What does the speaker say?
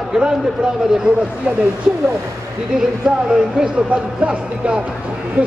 Grande prova di acrobazia nel cielo di Desenzano in questa fantastica